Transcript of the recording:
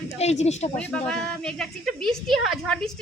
এই জিনিসটা পছন্দ বাবা, মেঘ ডাকছে, একটু বৃষ্টি হয়, ঝড় বৃষ্টি।